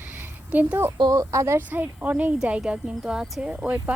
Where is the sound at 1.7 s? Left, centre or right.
Right.